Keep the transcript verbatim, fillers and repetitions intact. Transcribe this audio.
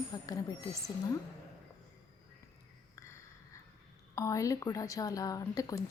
పక్కన పెట్టేస్తున్నా. ఆయిల్ కూడా చాలా అంటే కొంచెం.